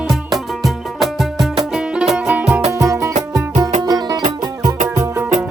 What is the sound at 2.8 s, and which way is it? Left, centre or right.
Music, right.